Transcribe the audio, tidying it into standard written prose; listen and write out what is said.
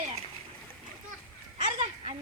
আরে।